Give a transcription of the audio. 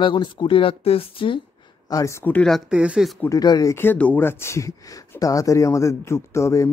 এখন স্কুটি রাখতে এসেছি, আর স্কুটি রাখতে এসে স্কুটিটা রেখে দৌড়াচ্ছি, তাড়াতাড়ি আমাদের ঢুকতে হবে।